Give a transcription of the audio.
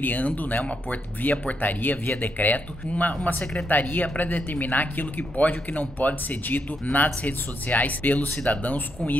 Criando, né, via portaria, via decreto, uma secretaria para determinar aquilo que pode e o que não pode ser dito nas redes sociais pelos cidadãos com